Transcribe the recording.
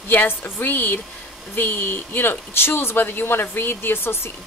Yes, read the, you know, choose whether you want to read the